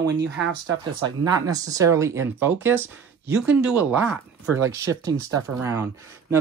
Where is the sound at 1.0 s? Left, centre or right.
Centre.